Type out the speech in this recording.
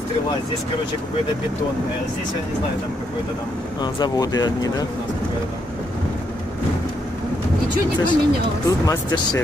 Стрела, здесь, короче, какое-то бетонное, здесь, я не знаю, там какой-то там. А, заводы одни, да? У нас какая-то там. Ничего не Це ж поменялось. Тут мастер-шеф.